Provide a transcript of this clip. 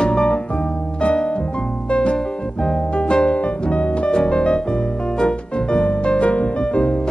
(no speech)